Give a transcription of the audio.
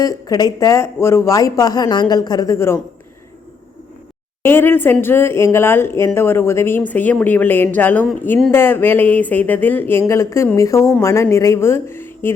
கிடைத்த ஒரு வாய்ப்பாக நாங்கள் கருதுகிறோம். நேரில் சென்று எங்களால் எந்த ஒரு உதவியும் செய்ய முடியவில்லை என்றாலும் இந்த வேலையை செய்ததில் எங்களுக்கு மிகவும் மன நிறைவு.